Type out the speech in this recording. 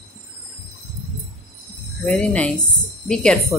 Very nice. Be careful.